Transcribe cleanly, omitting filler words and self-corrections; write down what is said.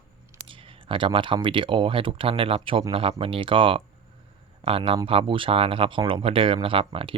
อาจจะมาทำวิดีโอให้ทุกท่านได้รับชมนะครับ วันนี้ก็ นำพระบูชานะครับของหลวงพ่อเดิมนะครับที่